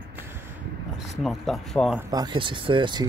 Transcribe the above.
That's not that far back, it's a 30